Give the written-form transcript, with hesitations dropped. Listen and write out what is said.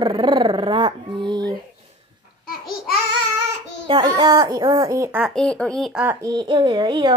I. A I A I O I A I O I A I E I.